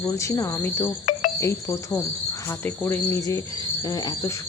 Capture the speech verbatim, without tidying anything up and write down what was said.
বলছি না, আমি তো এই প্রথম হাতে করে নিজে এত।